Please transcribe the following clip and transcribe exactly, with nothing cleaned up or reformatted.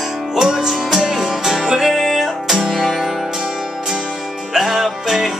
What you been doing? Well, I've been.